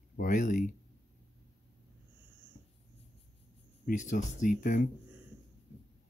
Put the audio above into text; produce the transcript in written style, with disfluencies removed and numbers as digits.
Wiley. Are you still sleeping?